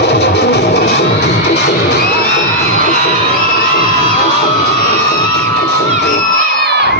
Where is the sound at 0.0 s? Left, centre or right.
Left.